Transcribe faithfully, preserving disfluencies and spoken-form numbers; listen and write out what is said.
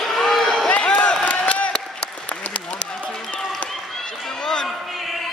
Maybe one, two. Should be one.